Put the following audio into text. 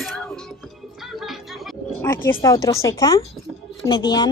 Aquí está otro CK, mediano.